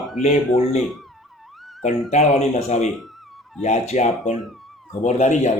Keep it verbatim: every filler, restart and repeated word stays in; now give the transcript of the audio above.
आपले बोलणे कंटाळवाणे नसावे याची आपण खबरदारी घ्यावी.